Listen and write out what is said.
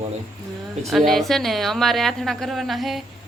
પડે. પછી અને છે ને અમારે આથણા કરવાના હે.